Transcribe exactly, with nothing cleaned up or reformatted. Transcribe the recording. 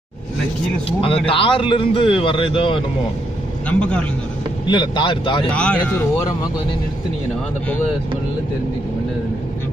இல்ல கீழே சூடு. அந்த தார்ல இருந்து வர்ற இதோ என்னமோ. நம்ம கார்ல இருந்து வர்றது. இல்ல இல்ல தார் தார். எங்கேயாச்சும் ஒரு ஓரமா கொஞ்சம் நிறுத்துனீங்கன்னா அந்த புகை ஸ்மெல்ல தெரிஞ்சுக்கும் என்னதுன்னு.